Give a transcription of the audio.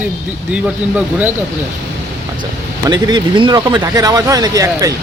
দুইবার তিনবার ঘুরে তারপরে আসবে। আচ্ছা, মানে এখানে কি বিভিন্ন রকমের ঢাকের আওয়াজ হয় নাকি একটাই?